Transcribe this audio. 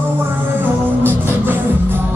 (no speech)